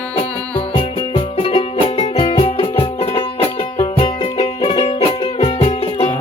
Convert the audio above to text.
(no speech)